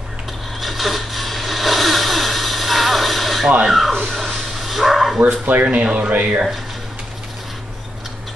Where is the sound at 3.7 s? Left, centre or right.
Centre.